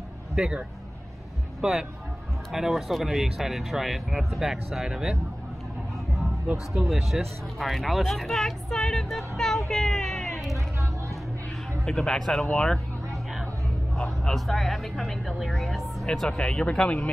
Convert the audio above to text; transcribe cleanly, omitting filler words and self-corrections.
Bigger. But I know we're still going to be excited to try it. And that's the back side of it. Looks delicious. All right, now let's... The back side of the Falcon! Like the backside of water? Yeah. Oh, that was... Sorry, I'm becoming delirious. It's okay. You're becoming me.